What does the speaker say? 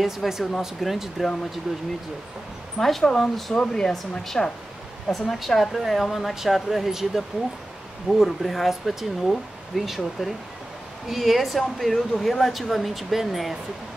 Esse vai ser o nosso grande drama de 2018. Mas falando sobre essa nakshatra é uma nakshatra regida por Guru, Brihaspati no Vimshottari. E esse é um período relativamente benéfico.